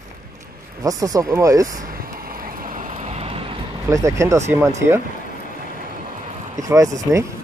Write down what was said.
Was das auch immer ist. Vielleicht erkennt das jemand hier. Ich weiß es nicht.